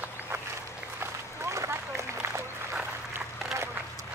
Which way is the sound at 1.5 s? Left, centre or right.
Right.